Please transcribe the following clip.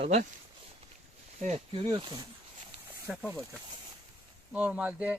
Evet, görüyorsunuz. Çapa bakın. Normalde.